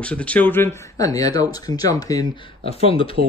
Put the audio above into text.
So the children and the adults can jump in from the pool.